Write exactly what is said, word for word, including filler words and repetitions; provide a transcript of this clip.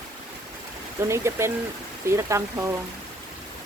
ตัวนี้จะเป็นสีระกำทอง